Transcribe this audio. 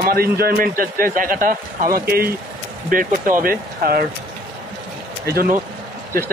আমার এনজয়মেন্ট যে জায়গাটা আমাকেই বের করতে হবে, আর এই জন্য চেষ্টা।